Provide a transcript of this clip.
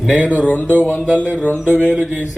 నేను 200ని 2000 చేశాను.